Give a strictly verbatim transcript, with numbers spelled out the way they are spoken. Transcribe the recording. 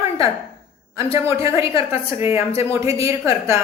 म्हणतात, आमच्या मोठ्या घरी करतात सगळे, आमचे मोठे दीर करतात.